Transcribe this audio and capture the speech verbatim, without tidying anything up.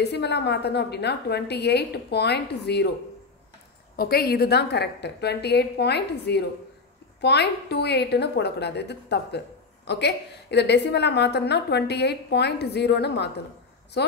டெசிமலாக மாற்றணும் அப்படின்னா twenty eight point zero. Okay, இதுதான் correct. Twenty eight point zero. Point two எயிட்டுன்னு போடக்கூடாது, இது தப்பு. ஓகே, இதை டெசிமலாக மாற்றணும்னா twenty eight point ஜீரோன்னு மாற்றணும். ஸோ.